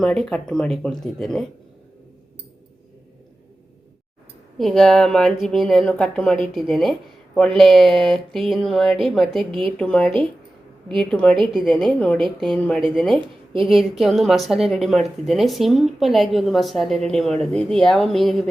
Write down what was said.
ಮಾಡಿ ಕಟ್ಟು ಮಾಡಿಕೊಳ್ತಿದ್ದೇನೆ. ಈಗ ಮಾಂಜಿ ಮೀನನ್ನು ಕಟ್ಟು ಮಾಡಿ ಇಟ್ಟಿದ್ದೇನೆ. ಒಳ್ಳೆ ಕ್ಲೀನ್ ಮಾಡಿ ಮತ್ತು ಗೀಟು ಮಾಡಿ ಇಟ್ಟಿದ್ದೇನೆ. ನೋಡಿ, ಕ್ಲೀನ್ ಮಾಡಿದ್ದೇನೆ. ಈಗ ಇದಕ್ಕೆ ಒಂದು ಮಸಾಲೆ ರೆಡಿ ಮಾಡ್ತಿದ್ದೇನೆ. ಸಿಂಪಲಾಗಿ ಒಂದು ಮಸಾಲೆ ರೆಡಿ ಮಾಡೋದು. ಇದು ಯಾವ ಮೀನಿಗೆ.